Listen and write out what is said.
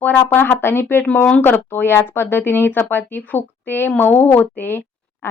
आपण हाताने पीठ मळून करतो याच पद्धतीने ही चपाती फुगते, मऊ होते.